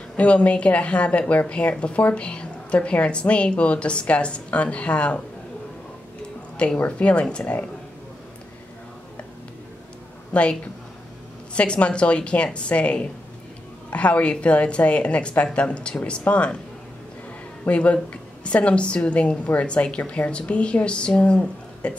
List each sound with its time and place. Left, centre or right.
0.1 s a woman's voice: left
6.5 s a woman's voice: centre
10.3 s a woman's voice: centre
17.6 s a woman's voice: left